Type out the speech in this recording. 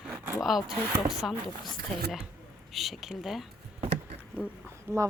Bu 699 TL. Şu şekilde.